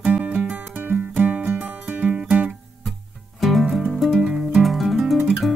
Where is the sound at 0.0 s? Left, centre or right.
Right.